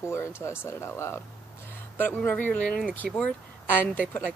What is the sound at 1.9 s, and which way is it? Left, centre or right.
Speech, left.